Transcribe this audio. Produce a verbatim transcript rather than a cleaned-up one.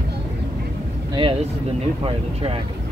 Oh yeah, this is the new part of the track.